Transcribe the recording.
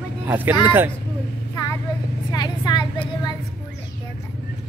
हंस के ना दिखा। 7 बजे, 7:30 बजे बाद स्कूल जाता है।